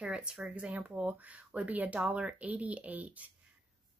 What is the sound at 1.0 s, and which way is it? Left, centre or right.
Speech, right.